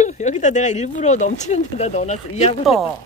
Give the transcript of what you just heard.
여기다 내가 일부러 넘치는 데다 넣어놨어. 이 이뻐.